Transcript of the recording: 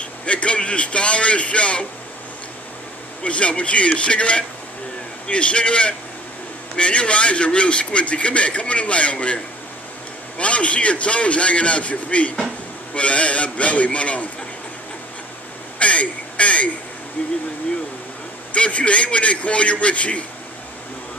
Here comes the star of the show. What's up? What you need, a cigarette? Yeah. You need a cigarette? Man, your eyes are real squinty. Come here, come in the light over here. Well, I don't see your toes hanging out your feet. But hey, that belly, mud on. Hey, hey. Bigger than yours, huh? Don't you hate when they call you Richie? No,